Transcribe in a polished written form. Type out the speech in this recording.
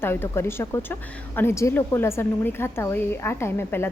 હોય તો કરી શકો છો. અને જે લોકો લસણ ડુંગળી ખાતા હોય એ આ ટાઈમે પહેલાં.